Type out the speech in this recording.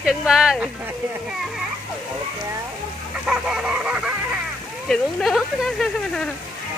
Chừng bơi. Chừng uống nước.